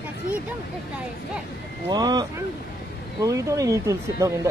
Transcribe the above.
Because he dumped the Ferris wheel. What? Well, you don't really need to sit down in that.